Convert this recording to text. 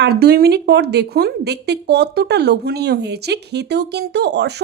আর 2 minute পর দেখুন দেখতে কতটা লোভনীয় হয়েছে, খেতেও কিন্তু।